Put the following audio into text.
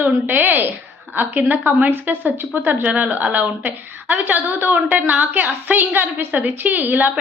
ఉంటే ఆ కింద కమెంట్స్కే చచ్చిపోతారు జనాలు, అలా ఉంటాయి. అవి చదువుతూ ఉంటే నాకే అసహ్యంగా అనిపిస్తుంది, ఛీ ఇలా.